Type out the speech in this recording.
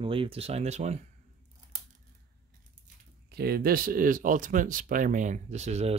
Maleev to sign this one. Okay, this is Ultimate Spider-Man. This is a